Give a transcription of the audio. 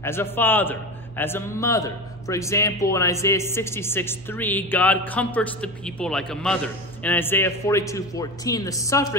As a father, as a mother. For example, in Isaiah 66:3, God comforts the people like a mother. In Isaiah 42:14, the suffering